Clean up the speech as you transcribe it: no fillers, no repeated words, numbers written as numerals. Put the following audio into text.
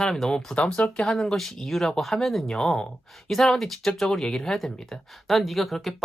사람이 너무 부담스럽게 하는 것이 이유라고 하면은요, 이 사람한테 직접적으로 얘기를 해야 됩니다. 난 네가 그렇게